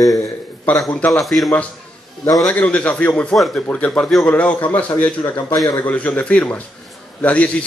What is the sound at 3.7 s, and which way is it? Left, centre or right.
Speech, centre.